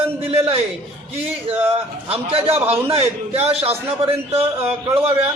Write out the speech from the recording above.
दिलेलं आहे की आमच्या ज्या भावना आहेत त्या शासनापर्यंत कळवाव्या.